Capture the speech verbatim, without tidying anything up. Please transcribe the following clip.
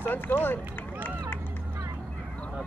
Sun's gone.